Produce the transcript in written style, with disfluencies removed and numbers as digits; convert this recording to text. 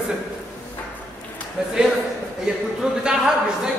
بس هي ال control بتاعها مش زي.